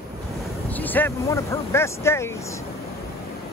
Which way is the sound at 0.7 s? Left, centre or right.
Centre.